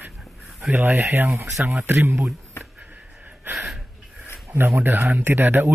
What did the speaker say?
Wilayah yang sangat rimbun. Mudah-mudahan tidak ada.